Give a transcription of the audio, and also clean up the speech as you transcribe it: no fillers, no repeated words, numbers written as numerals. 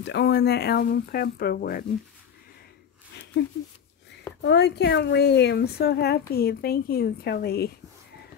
Oh, and the Elmo Pepper one. Oh, I can't wait. I'm so happy. Thank you, Kelly.